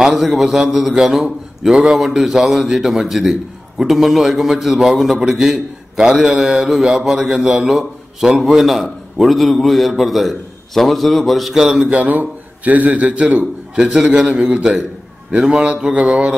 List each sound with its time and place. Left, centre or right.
0.0 s a man's voice: centre
11.5 s a man's voice: centre
11.9 s a man's voice: right
13.7 s a man's voice: centre